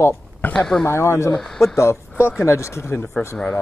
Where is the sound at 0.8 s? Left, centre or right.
Left.